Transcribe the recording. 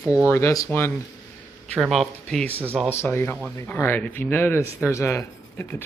For this one, trim off the pieces also. You don't want to. All right, if you notice, there's at the